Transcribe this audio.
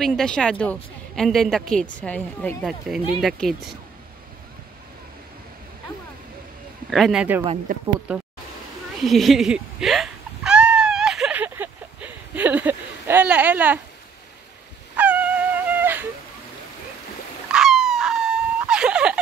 The shadow and then the kids like that, and then the kids. Another one, the photo. Ella, Ella.